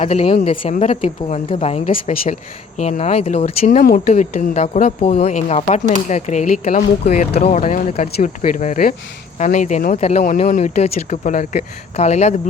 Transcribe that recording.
அதுலேயும் இந்த செம்பருத்தி பூ வந்து பயங்கர ஸ்பெஷல். ஏன்னா இதில் ஒரு சின்ன மொட்டு விட்டுருந்தா கூட போதும், எங்கள் அப்பார்ட்மெண்ட்டில் இருக்கிற எலிக்கெல்லாம் மூக்கு வேர்த்துரும், உடனே வந்து கடிச்சு விட்டு போயிடுவார். ஆனால் இது என்னவோ தெரில, ஒன்றே ஒன்று விட்டு வச்சிருக்கு போல இருக்குது. காலையில் அது.